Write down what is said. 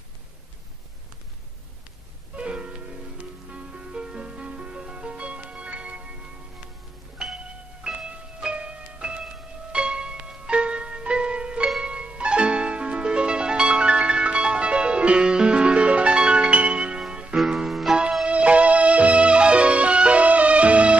(no speech)